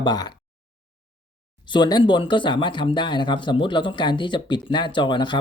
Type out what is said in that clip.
บาท ส่วนด้านบนก็สามารถทำได้นะครับ สมมุติเราต้องการที่จะปิดหน้าจอนะครับ